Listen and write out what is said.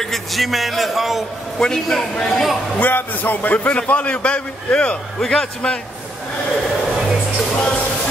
G-Man this hole. What it do, baby? We out this hole, baby. We finna follow you, baby. Yeah, we got you, man.